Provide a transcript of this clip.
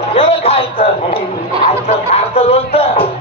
गेलं खायचं खायचं खायचं लोणचं.